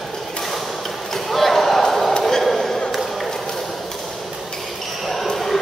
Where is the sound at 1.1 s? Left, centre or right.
Centre.